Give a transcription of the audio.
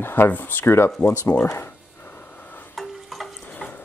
I've screwed up once more.